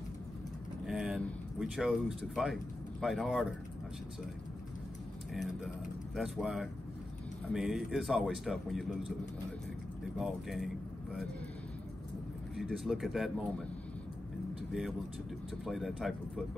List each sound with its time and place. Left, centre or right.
0.8 s speech: centre
6.1 s speech: centre
10.1 s speech: centre
12.5 s speech: centre
14.7 s speech: centre